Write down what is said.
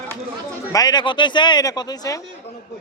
ভাই, এটা কত হয়েছে? এটা কত হয়েছে?